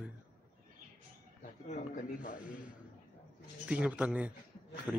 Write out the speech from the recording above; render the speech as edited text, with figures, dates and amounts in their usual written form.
तीन पतंगे खड़ी।